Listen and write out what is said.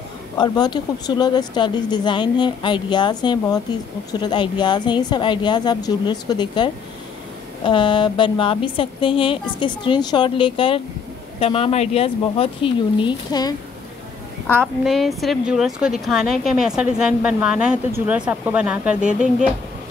और बहुत ही खूबसूरत और स्टाइलिश डिज़ाइन है, आइडियाज़ हैं, बहुत ही खूबसूरत आइडियाज़ हैं। ये सब आइडियाज़ आप ज्वेलर्स को देकर बनवा भी सकते हैं। इसके स्क्रीनशॉट लेकर तमाम आइडियाज़ बहुत ही यूनिक हैं। आपने सिर्फ ज्वेलर्स को दिखाना है कि हमें ऐसा डिज़ाइन बनवाना है तो ज्वेलर्स आपको बना कर दे देंगे।